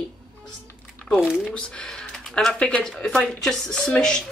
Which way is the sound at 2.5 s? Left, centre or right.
Left.